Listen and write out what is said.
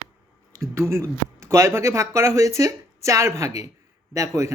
কয় ভাগে ভাগ করা হয়েছে? চার ভাগে। দেখো এখানে।